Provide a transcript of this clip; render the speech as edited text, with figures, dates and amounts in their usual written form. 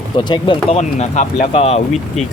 ตรวจเช็คเบื้องต้นนะครับ แล้วก็วิธี